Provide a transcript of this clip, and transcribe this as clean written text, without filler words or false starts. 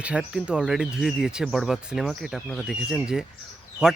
সাহেব কিন্তু অলরেডি ধুয়ে দিয়েছে বরবাদ সিনেমাকে, এটা আপনারা দেখেছেন যে হোয়াট.